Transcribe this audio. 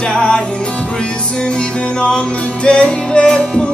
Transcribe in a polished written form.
Die in prison even on the day they put.